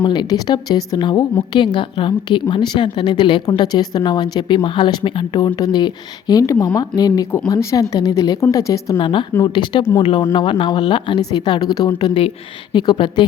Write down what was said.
మమ్మల్ని డిస్టర్బ్ చేస్తున్నావు, ముఖ్యంగా రామ్కి మనశ్శాంతి అనేది లేకుండా చేస్తున్నావు అని చెప్పి మహాలక్ష్మి అంటూ ఉంటుంది. ఏంటి మామ, నేను నీకు మనశ్శాంతి అనేది లేకుండా చేస్తున్నానా, నువ్వు డిస్టర్బ్ మూడ్లో ఉన్నావా నా వల్ల అని సీత అడుగుతూ ఉంటుంది. నీకు ప్రత్యేక.